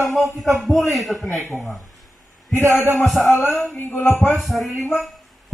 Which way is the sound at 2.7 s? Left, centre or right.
Right.